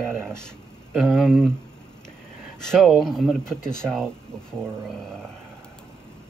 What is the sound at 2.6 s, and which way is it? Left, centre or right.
Speech, centre.